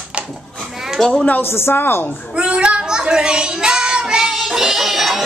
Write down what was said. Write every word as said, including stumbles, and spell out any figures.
Well, who knows the song? Rudolph the Red-Nosed Reindeer.